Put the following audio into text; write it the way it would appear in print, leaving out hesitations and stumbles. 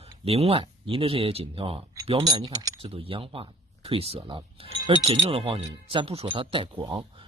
另外，你的这些金条啊，表面你看这都氧化褪色了，而真正的黄金，咱不说它带光。